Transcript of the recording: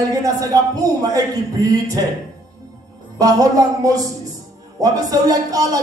Ke nasekaphuma eGibhithe baholwa nguMoses, wabe sewuyaqala.